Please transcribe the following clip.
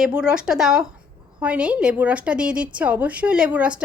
লেবুর রসটা দেওয়া হয়নি, লেবুর রসটা দিয়ে দিচ্ছি। অবশ্যই লেবুর রসটা।